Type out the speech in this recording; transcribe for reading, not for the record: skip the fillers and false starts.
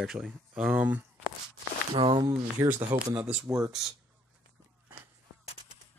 Actually. Here's the hoping that this works.